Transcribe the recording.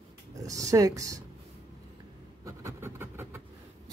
6.